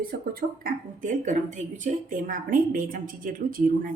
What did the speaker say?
જોઈ શકો છો કે આપણું તેલ ગરમ થઈ ગયું છે. તેમાં આપણે 2 ચમચી જેટલું જીરું નાખીશું.